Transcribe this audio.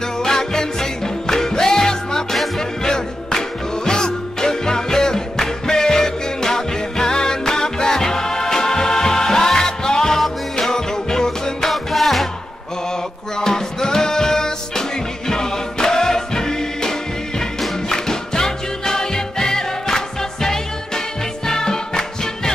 I can see there's my best friend Billy, ooh, with my Lily, making out behind my back, like all the other wolves in the pack, across the street. Don't you know you're better off, so say you're really slow. You